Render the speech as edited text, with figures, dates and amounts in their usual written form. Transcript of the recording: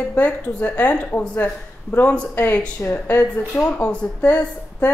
Back to the end of the Bronze Age, at the turn of the 10th